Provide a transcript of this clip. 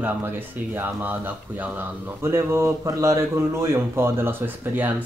Programma che si chiama Da qui a un anno. Volevo parlare con lui un po' della sua esperienza.